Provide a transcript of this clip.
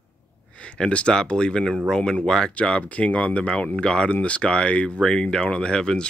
And to stop believing in Roman whack job, king on the mountain, God in the sky, raining down on the heavens,